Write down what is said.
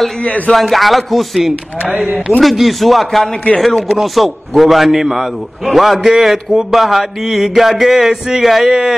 Iyo islaangacala kuu siin gundhigiisu waa kaa ninkii xilun gunuunsow. Gobanimadu waa geed ku baha dhiigga geesigaye.